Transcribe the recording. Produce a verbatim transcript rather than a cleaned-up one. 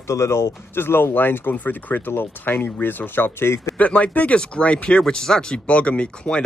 The little, just little lines going through to create the little tiny razor sharp teeth. But my biggest gripe here, which is actually bugging me quite